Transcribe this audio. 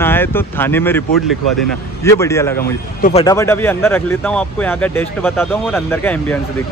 आए तो थाने में रिपोर्ट लिखवा देना, ये बढ़िया लगा मुझे। तो फटाफट अभी अंदर रख लेता हूँ, आपको यहाँ का टेस्ट बताता हूँ और अंदर का एम्बियंस।